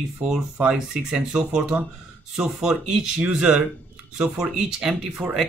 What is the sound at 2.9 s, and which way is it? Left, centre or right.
Speech, centre.